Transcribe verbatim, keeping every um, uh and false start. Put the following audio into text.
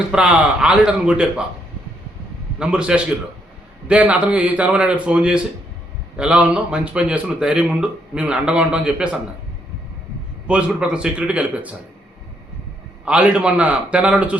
Already అతను కొట్టారు పాపం నంబూరు శేషగిరిలో. Then అతనికి చంద్రబాబు నాయుడు గారు ఫోన్ చేసి, ఎలా ఉన్నావు, మంచి పని చేసి, నువ్వు ధైర్యంగా ఉండు, మేము అండగా ఉంటామని చెప్పేసి అన్నారు. పోలీసు కూడా ప్రతి సెక్యూరిటీ కల్పించాలి. ఆల్రెడీ మొన్న తెనాలిలో చూసి.